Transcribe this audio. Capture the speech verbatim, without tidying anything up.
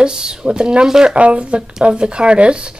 What the number of the of the card is.